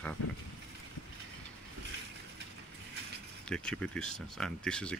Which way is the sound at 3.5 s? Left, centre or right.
Centre.